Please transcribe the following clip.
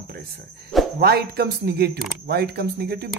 Compressor. Why it comes negative? Why it comes negative?